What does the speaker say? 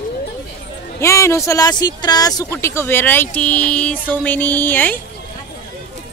यहाँ हेर्नुहोस् होला, सित्रा सुकुटीको variety so many है।